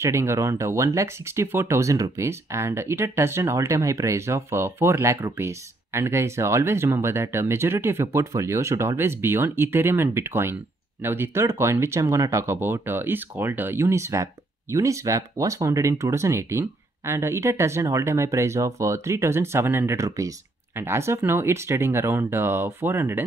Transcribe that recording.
Trading around 1,64,000 rupees, and it had touched an all-time high price of 4 lakh rupees. And guys, always remember that majority of your portfolio should always be on Ethereum and Bitcoin. Now the third coin which I'm gonna talk about is called Uniswap. Uniswap was founded in 2018 and it had touched an all-time high price of 3,700 rupees. And as of now, it's trading around 400.